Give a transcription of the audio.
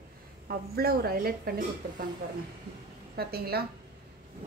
அவ்வளோ ஒரு ஹைலைட் பண்ணி கொடுத்துருப்பாங்க பாருங்கள். பார்த்தீங்களா?